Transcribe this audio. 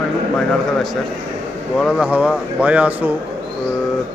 Unutmayın arkadaşlar. Bu arada hava bayağı soğuk.